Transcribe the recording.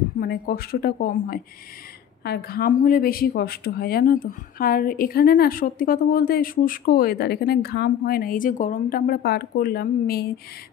মানে কষ্টটা কম হয়। আর ঘাম হলে বেশি কষ্ট হয় জানো তো। আর এখানে না সত্যি কথা বলতে শুষ্ক ওয়েদার, এখানে ঘাম হয় না। এই যে গরমটা আমরা পার করলাম মে।